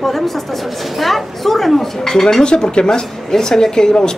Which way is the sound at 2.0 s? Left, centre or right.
Left.